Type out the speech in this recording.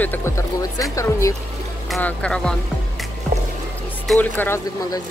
Такой торговый центр у них, Караван. Столько разных магазинов.